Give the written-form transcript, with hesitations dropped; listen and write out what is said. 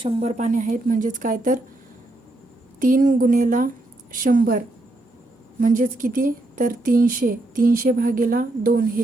100 पाने आहेत, म्हणजेच काय तर 3 गुणेला 100 म्हणजेच किती तर 300. 300 भागेला 2 हे.